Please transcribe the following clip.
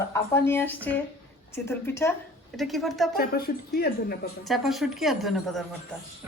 আপা নিয়ে আসছে চিতল পিঠা। এটা কি ভর্তা আপা? চাপা শুটকি আর ধনিয়া পাতা। চাপা শুটকি আর ধনে পাতার ভর্তা।